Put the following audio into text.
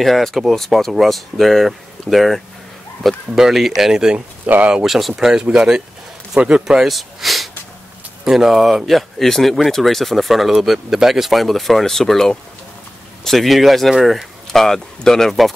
It has a couple of spots of rust there, there, but barely anything, which I'm surprised we got it for a good price. And yeah, we need to raise it from the front a little bit. The back is fine, but the front is super low. So if you guys never done a valve